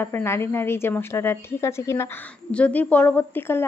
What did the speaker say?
তারপরে নাড়ি নাড়ি যে মশলাটা ঠিক আছে কি না, যদি পরবর্তীকালে।